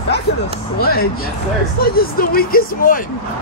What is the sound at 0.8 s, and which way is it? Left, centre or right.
Speech, left.